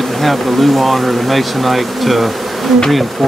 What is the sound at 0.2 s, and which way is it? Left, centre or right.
Speech, centre.